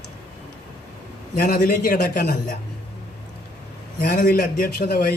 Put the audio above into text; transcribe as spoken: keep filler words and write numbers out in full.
ഞാൻ അതിലേക്ക് കടക്കാനല്ല. ഞാനതിൽ അധ്യക്ഷത വഹി.